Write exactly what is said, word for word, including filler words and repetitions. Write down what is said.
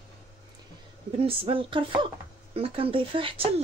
بالنسبة للقرفه ما كنضيفها حتى.